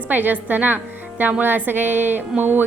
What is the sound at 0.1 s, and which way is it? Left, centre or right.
A woman's voice, right.